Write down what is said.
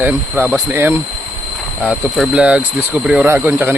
M, Rabas ni M, Tupper Vlogs, Discovery Oragon, tsaka ni